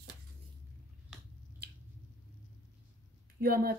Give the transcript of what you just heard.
You are my